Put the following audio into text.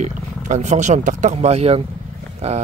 An function tak tak hma hian.